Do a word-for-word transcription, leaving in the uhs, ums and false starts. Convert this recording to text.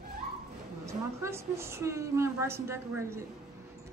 There's my Christmas tree. Man, Bryson decorated it.